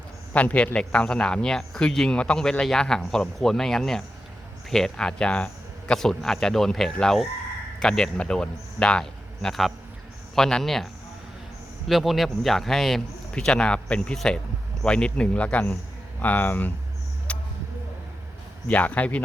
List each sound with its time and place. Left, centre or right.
0.3 s speech: centre
11.9 s speech: centre; by 16.7 s left
17.3 s basketball bounce: centre
18.7 s speech: centre